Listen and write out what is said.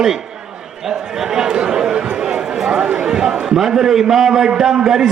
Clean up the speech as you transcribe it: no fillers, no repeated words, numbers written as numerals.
மதுரை மாவட்டம்.